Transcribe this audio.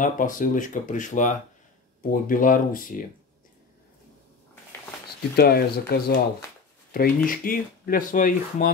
Посылочка пришла по Белоруссии. С Китая заказал тройнички для своих.